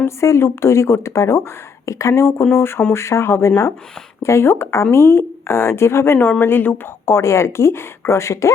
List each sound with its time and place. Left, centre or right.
0.0 s speech: left